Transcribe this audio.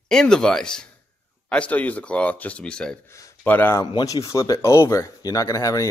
In the vise. I still use the cloth just to be safe. But once you flip it over, you're not going to have any